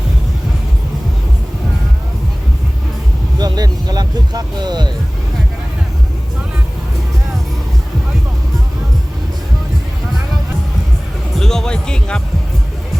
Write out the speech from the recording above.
เครื่องเล่นกำลังคึกคักเลย เรือไวกิ้งครับ